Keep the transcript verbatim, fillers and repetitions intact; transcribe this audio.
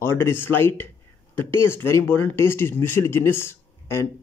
Odor is slight. The taste, very important, taste is mucilaginous and